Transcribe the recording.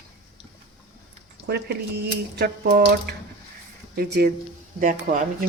করে ফেলি চটপট। এই যে দেখো, আমি।